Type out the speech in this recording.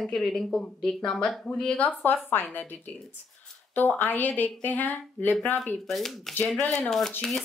की रीडिंग को देखना मत भूलिएगा for final details. तो आइए देखते हैं Libra people general energies.